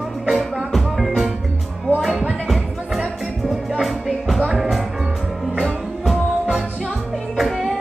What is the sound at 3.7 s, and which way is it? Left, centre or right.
Music, centre.